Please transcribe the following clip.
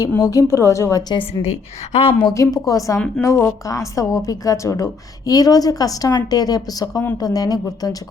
ముగింపు రోజు వచ్చేసింది. ఆ ముగింపు కోసం నువ్వు కాస్త ఓపికగా చూడు. ఈరోజు కష్టం అంటే రేపు సుఖం ఉంటుంది అని గుర్తుంచుకో.